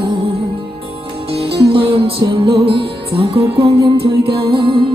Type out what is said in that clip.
漫長路，驟覺光陰退減。